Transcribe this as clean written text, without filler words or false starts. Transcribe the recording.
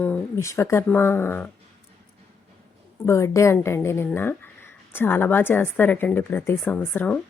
Vishwakarma birthday అంటండి నిన్న. చాలా బాగా చేస్తారటండి ప్రతి సంవత్సరం.